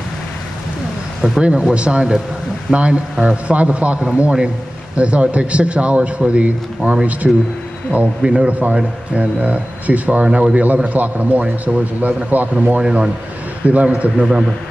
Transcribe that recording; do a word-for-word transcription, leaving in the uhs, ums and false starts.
Agreement was signed at nine or five o'clock in the morning. And they thought it'd take six hours for the armies to all be notified and uh, ceasefire, and that would be eleven o'clock in the morning. So it was eleven o'clock in the morning on the eleventh of November.